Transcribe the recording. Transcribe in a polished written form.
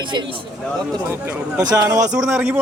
ഷാനവാസ് ഇവിടുന്ന് ഇറങ്ങി.